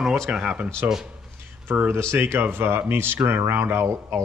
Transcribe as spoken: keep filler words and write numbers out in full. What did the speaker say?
Know what's gonna happen. So for the sake of uh, me screwing around, I'll, I'll